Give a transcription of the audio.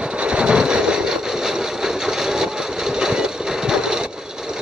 (no speech)